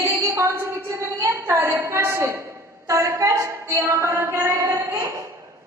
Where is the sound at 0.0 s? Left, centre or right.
Right.